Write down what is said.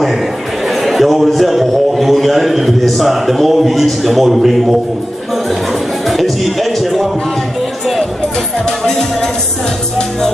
Yɛwɔ reserve wɔ hɔ, yɛwɔ nnuane no bebree sa. The more we eat, the more we bring more food. Nti ɛnkyɛn no wakɔdidi.